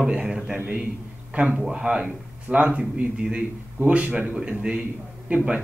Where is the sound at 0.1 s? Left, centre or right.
Centre.